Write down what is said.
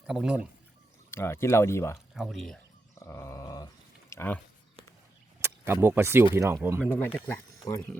กับบักนุ่น กินเหล้าดีบ่ เอาดี อ๋อ เอา กับหมกปลาซิวพี่น้องผม มันประมาณจักหลักก่อน